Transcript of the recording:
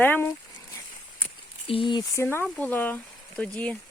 Тему. І ціна була тоді.